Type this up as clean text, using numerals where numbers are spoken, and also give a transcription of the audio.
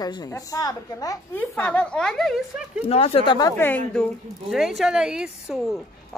Gente. É fábrica, né? E falando, olha isso aqui. Nossa, eu tava vendo. Gente, olha isso.